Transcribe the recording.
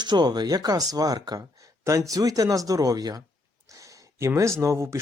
Що ви, яка сварка? Танцюйте на здоров'я. І ми знову пішли.